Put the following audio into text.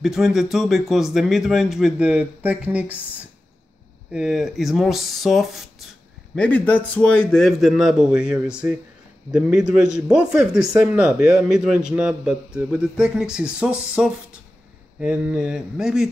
Between the two, because the mid-range with the Technics is more soft. Maybe that's why they have the knob over here, you see? The mid-range, both have the same knob, yeah, mid-range knob, but with the Technics is so soft, and maybe.